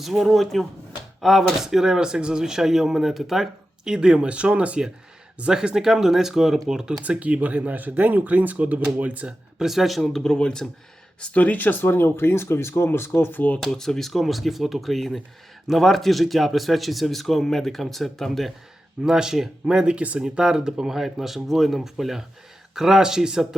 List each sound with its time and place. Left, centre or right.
0.0 s speech: centre
7.0 s speech: right
9.6 s speech: centre
11.2 s speech: left
13.6 s speech: centre
19.0 s speech: centre